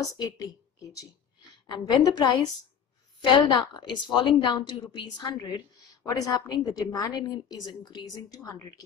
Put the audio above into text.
80 kg. And when the price fell down, is falling down to rupees 100, what is happening? The demand is increasing to 100 kg.